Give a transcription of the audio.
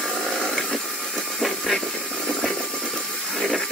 (no speech)